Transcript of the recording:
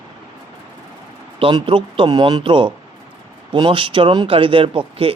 তন্ত্রোক্ত মন্ত্র পুনশ্চরণকারীদের পক্ষে